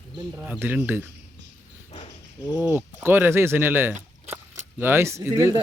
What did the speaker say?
അതിലുണ്ട്. ഓ, ഒക്കെ ഒരേ സൈസ് തന്നെയല്ലേ ഗായ്സ് ഇത്?